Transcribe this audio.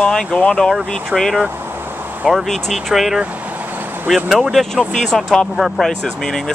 Go on to RV Trader, RVT Trader. We have no additional fees on top of our prices, meaning this